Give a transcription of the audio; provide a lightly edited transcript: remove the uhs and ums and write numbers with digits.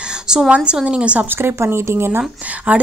So once வந்து நீங்கள் subscribe பண்ணிட்டீங்கன்னா.